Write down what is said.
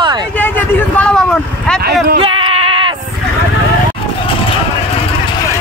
এই যে this is Ganabhaban. Yes.